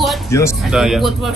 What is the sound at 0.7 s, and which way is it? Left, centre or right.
Speech, centre.